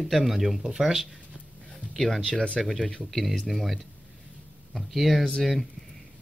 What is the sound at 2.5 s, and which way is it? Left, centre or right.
Speech, centre.